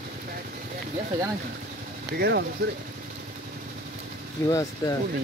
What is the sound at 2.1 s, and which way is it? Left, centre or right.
Speech, right.